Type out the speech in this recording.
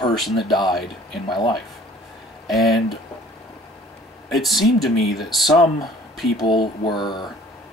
Person that died in my life. And it seemed to me that some people were